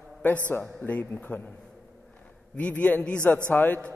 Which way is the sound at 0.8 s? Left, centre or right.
Left.